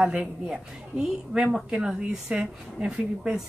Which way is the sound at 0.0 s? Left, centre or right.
Centre.